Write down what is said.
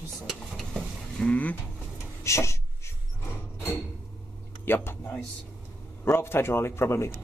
Shh. Yep. Nice. Roped hydraulic, probably.